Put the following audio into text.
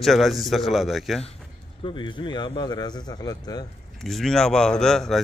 Разница qiladi, aka? Ko'p, 100 000 avvalda разница qiladida. 100 000 bag'ida.